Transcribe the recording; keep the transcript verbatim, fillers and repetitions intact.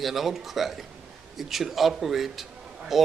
An outcry. It should operate.